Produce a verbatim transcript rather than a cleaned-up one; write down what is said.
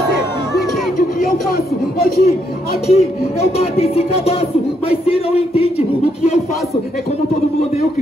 Não entende o que eu faço? Hoje, aqui, eu mato esse cabaço. Mas cê não entende o que eu faço. É como todo mundo odeia o